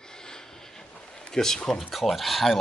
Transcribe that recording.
I guess you couldn't call it.